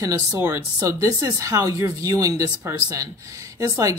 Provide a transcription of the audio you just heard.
Ten of Swords. So this is how you're viewing this person. It's like,